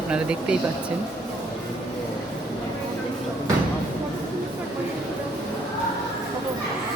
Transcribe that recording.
আপনারা দেখতেই পাচ্ছেন।